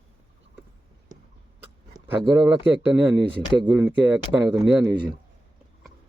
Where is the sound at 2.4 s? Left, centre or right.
Centre.